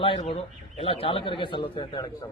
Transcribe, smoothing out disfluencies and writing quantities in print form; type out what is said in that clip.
ಇರ್ಬೋದು, ಎಲ್ಲ ಚಾಲಕರಿಗೆ ಸಲ್ಲುತ್ತೆ ಅಂತ ಹೇಳಕ್ ಇಷ್ಟಪಡ್ತೀನಿ.